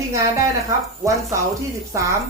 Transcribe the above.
ที่งานได้นะครับ วันเสาร์ที่ 13